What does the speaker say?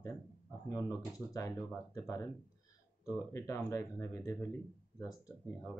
দেন, আপনি অন্য কিছু চাইলেও বাঁধতে পারেন। তো এটা আমরা এখানে বেঁধে ফেলি, জাস্ট আপনি হালকা।